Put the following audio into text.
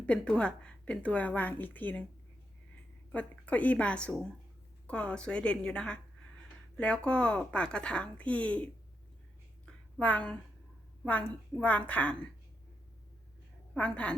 เป็นตัววางอีกทีหนึ่ง ก็เก้าอี้บาร์สูง ก็สวยเด่นอยู่นะคะ แล้วก็ปากกระถางที่ วางฐาน